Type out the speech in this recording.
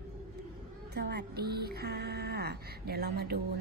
สวัสดีค่ะ เดี๋ยวเรามาดู